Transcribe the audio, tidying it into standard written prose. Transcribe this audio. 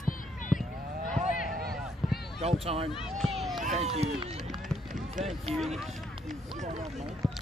Goal time. Thank you. Thank you. Spot on, mate.